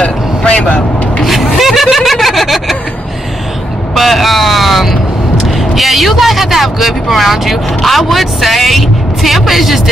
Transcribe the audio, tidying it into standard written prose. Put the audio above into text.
Rainbow. But yeah, you like have to have good people around you. I would say Tampa is just